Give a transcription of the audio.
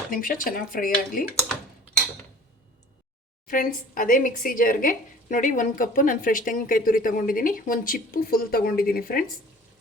ನಿಮಿಷ ಚೆನ್ನಾಗಿ ಫ್ರೈ ಆಗಲಿ ಫ್ರೆಂಡ್ಸ್. ಅದೇ ಮಿಕ್ಸಿ ಜಾರ್ಗೆ ನೋಡಿ, 1 ಕಪ್ಪು ನಾನು ಫ್ರೆಶ್ ತೆಂಗಿನಕಾಯಿ ತುರಿ ತೊಗೊಂಡಿದ್ದೀನಿ. ಒಂದು ಚಿಪ್ಪು ಫುಲ್ ತೊಗೊಂಡಿದ್ದೀನಿ ಫ್ರೆಂಡ್ಸ್.